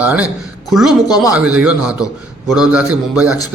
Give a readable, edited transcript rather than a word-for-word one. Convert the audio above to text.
કારણે ખુલ્લો મૂકવામાં આવી રહ્યો ન હતો. વડોદરાથી મુંબઈ એક્સપ્રેસ.